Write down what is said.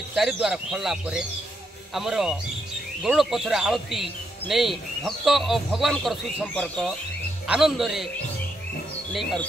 ଚାରିଦ୍ୱାର ଖୋଲିଲା ପରେ ଆମର ଗରୁଡ଼ ପଥରେ ଆଳତି ନେଇ ଭକ୍ତ ଓ ଭଗବାନଙ୍କର ସୁସମ୍ପର୍କ ଆନନ୍ଦରେ ନେଇପାରୁଛୁ।